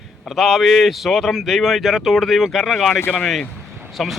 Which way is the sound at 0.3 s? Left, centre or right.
Centre.